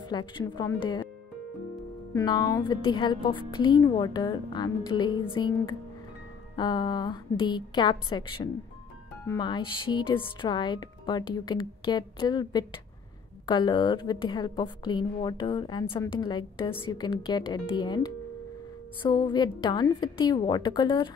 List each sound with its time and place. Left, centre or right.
0.0 s a woman's voice: centre
2.1 s a woman's voice: centre